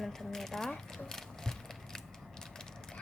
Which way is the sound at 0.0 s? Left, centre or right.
Centre.